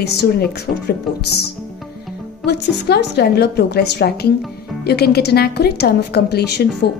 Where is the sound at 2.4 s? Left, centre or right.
Left.